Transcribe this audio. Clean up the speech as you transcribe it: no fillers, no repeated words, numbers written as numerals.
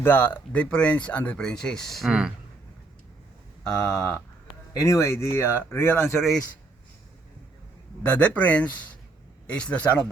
The difference and differences. Anyway, the real answer is the difference is the son of